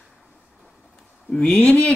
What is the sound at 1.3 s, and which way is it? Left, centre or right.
Speech, centre.